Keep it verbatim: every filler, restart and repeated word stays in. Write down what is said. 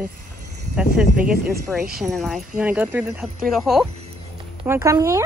That's his biggest inspiration in life. You wanna go through the through the hole? You wanna come here?